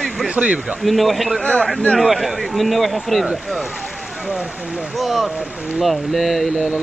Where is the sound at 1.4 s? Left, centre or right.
Left.